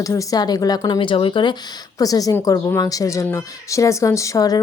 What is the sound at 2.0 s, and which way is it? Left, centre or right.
A woman's voice, left.